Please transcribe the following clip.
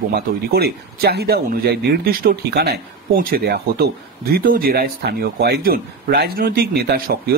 বোমা তৈরি করে চাহিদা অনুযায়ী নির্দিষ্ট ঠিকানায় পৌঁছে দেওয়া হতো। ধৃত জেরায় স্থানীয় কয়েকজন রাজনৈতিক নেতা সক্রিয়।